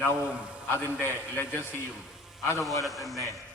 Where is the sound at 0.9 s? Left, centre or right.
Left.